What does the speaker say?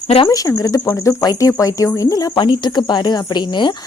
ரமேஷ் அங்கிருந்து போனதும் பைத்தியம் பைத்தியம் என்னெல்லாம் பண்ணிட்டு இருக்கு பாரு அப்படின்னு.